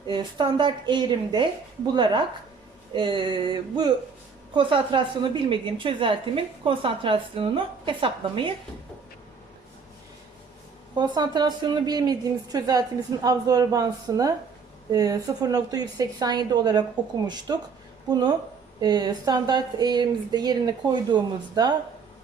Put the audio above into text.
Standart eğrimde bularak bu konsantrasyonu bilmediğim çözeltimin konsantrasyonunu hesaplamayı. Konsantrasyonunu bilmediğimiz çözeltimizin absorbansını 0.187 olarak okumuştuk. Bunu standart eğrimizde yerine koyduğumuzda